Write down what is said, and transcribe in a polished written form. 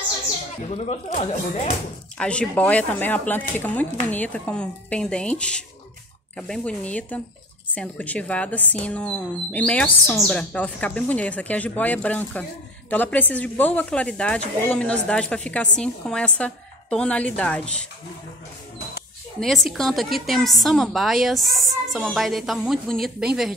A jiboia também é uma planta que fica muito bonita como pendente. Fica bem bonita, sendo cultivada assim em meia sombra, para ela ficar bem bonita. Essa aqui é a jiboia branca. Então ela precisa de boa claridade, boa luminosidade para ficar assim com essa tonalidade. Nesse canto aqui temos samambaias. Samambaia daí tá muito bonito, bem verde.